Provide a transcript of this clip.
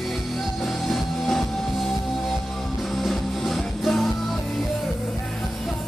And fire.